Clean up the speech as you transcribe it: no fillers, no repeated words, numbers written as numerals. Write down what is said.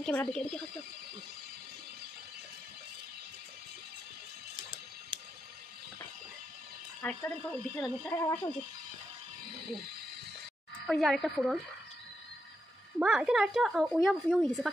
Camera দিকে দিকে খাচ্ছ। আরেকটা দেখো, ওই ভিতরে একটা। ওই যে আরেকটা ফুরন। মা, এখানে আরেকটা ইয়ে হয়ে গেছে।